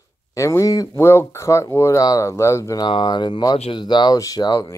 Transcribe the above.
And we will cut wood out of Lebanon, as much as thou shalt.